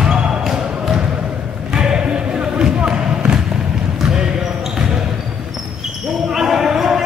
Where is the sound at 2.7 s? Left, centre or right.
Right.